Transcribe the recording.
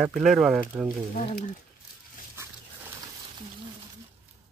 பிள்ளை வாழை எடுத்துட்டு வந்து.